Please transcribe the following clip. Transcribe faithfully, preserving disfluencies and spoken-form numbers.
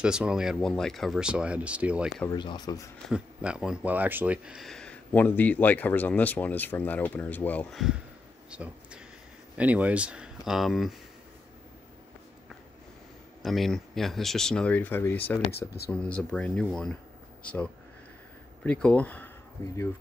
This one only had one light cover, so I had to steal light covers off of that one. Well, actually, one of the light covers on this one is from that opener as well. So, anyways, um, I mean, yeah, it's just another eighty-five eighty-seven, except this one is a brand new one. So, pretty cool. We do, of